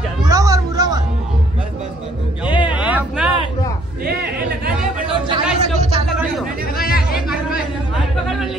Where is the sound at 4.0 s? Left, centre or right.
Right.